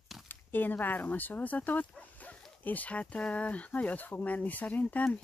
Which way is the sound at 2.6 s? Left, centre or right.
Left.